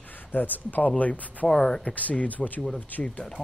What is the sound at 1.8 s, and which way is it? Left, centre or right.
Speech, left.